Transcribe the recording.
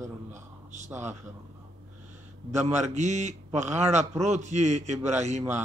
الله، استغفر الله. د مرګي په غاړه پروت یې ابراهیمه.